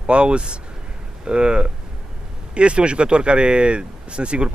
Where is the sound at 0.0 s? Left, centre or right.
Right.